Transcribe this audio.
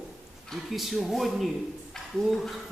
які сьогодні у